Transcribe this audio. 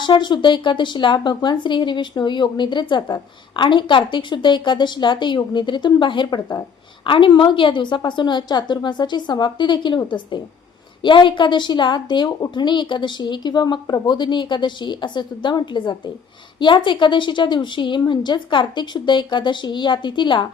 आषाढ शुद्ध एकादशीला भगवान श्री हरिविष्णू योगनिद्रेत जातात आणि कार्तिक शुद्ध एकादशीला ते योगनिद्रेतून बाहेर पडतात आणि मग या दिवसापासूनच चातुर्मासाची समाप्ती देखील होत असते. या एकादशीला देव उठणी एकादशी किंवा मग प्रबोधिनी एकादशी असे सुद्धा म्हटले जाते. याच एकादशीच्या दिवशी म्हणजेच कार्तिक शुद्ध एकादशी या तिथीला.